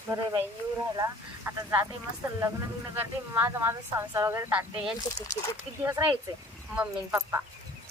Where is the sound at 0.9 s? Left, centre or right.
Centre.